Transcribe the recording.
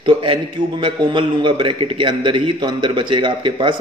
तो n cube मैं common लूंगा ब्रैकेट के अंदर ही, तो अंदर बचेगा आपके पास।